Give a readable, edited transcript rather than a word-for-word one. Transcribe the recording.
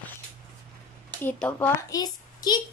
Dito po is